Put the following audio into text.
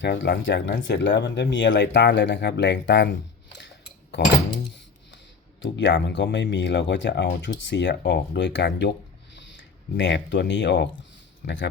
ครับหลังจากนั้นเสร็จแล้วมันจะมีอะไรต้านแล้วนะครับ แรงต้าน ของ ทุกอย่างมันก็ไม่มีเราก็จะเอาชุดเสียออกโดยการยก แหนบตัวนี้ออกนะครับ